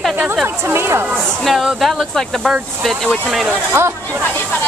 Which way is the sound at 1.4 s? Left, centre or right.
Centre.